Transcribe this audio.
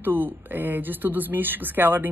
De Estudos Místicos, que é a Ordem